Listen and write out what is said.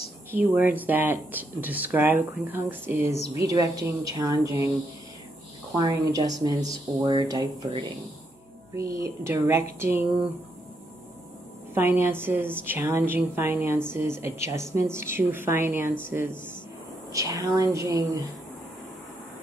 Keywords that describe a quincunx is redirecting, challenging, requiring adjustments, or diverting. Redirecting finances, challenging finances, adjustments to finances, challenging.